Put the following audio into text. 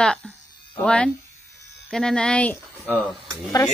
Kuan. Kana na ay. Oh. Para.